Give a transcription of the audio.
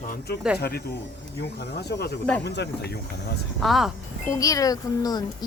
안쪽 네. 자리도 이용 가능하셔가지고 네. 남은 자리는 다 이용 가능하세요. 아, 고기를 굽는.